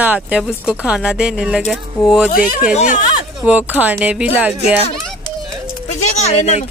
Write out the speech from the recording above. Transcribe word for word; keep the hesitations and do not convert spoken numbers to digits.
आते अब उसको खाना देने लगे। वो देखे जी, वो खाने भी लग गया। ये।